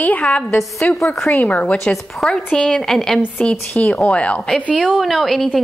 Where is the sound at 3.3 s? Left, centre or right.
Left.